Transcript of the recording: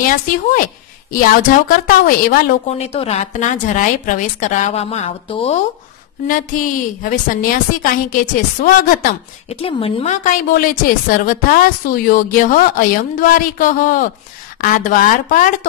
સંન્યાસી હોય, એ આવજાવ કરતા હોય, એવા લોકોને તો રાતના જરાય પ્રવેશ કરાવવામાં આવતો નથી. હવે સંન્યાસી કાંઈ કે છે, સ્વગતમ એટલે મનમાં કાંઈ બોલે છે, સર્વથા સુયોગ્ય અયમ દ્વારિકઃ, આ દ્વારપાળ તો.